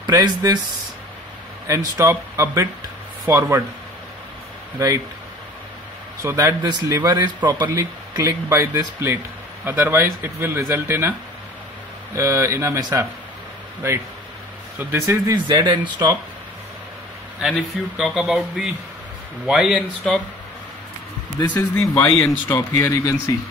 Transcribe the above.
Press this end stop a bit forward, right, so that this lever is properly clicked by this plate. Otherwise it will result in a mishap, right? So this is the Z end stop, and if you talk about the Y end stop, this is the Y end stop. Here you can see.